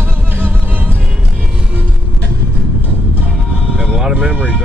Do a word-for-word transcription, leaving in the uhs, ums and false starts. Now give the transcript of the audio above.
Have a lot of memories.